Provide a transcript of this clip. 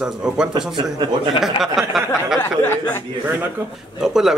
¿O cuántos son? 8, 10. No, pues la